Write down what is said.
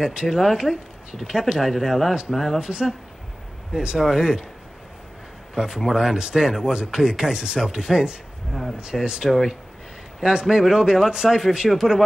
That too lightly. She decapitated our last mail officer. Yeah, so I heard. But from what I understand, it was a clear case of self-defence. Oh, that's her story. If you ask me, we'd all be a lot safer if she were put away.